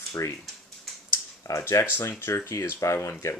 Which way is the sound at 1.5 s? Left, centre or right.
Left.